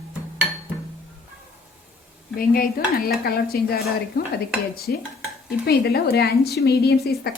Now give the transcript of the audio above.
வெங்காயத்தும் நல்லா colour change ஆகிற வரைக்கும் வதக்கியாச்சு. இப்போ இதில் ஒரு 5 மீடியம் சைஸ்.